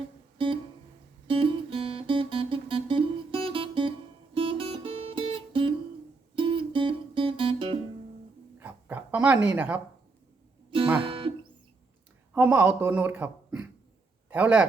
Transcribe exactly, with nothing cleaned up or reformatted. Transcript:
ครับก็ประมาณนี้นะครับ มา เอามาเอาตัวโน้ตครับ แถวแรก